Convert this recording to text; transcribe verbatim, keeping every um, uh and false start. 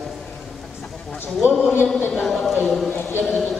So, goal-oriented dapat kayo at yan ang.